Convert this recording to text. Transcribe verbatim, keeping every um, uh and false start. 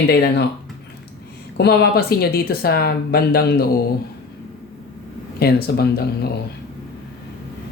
Dahilan ho. Kung mapapansin nyo dito sa bandang noo, ayan, sa bandang noo.